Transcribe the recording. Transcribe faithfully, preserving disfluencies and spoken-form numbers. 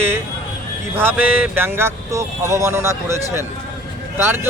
কিভাবে ব্যঙ্গাত্মক অবমাননা করেছেন তার।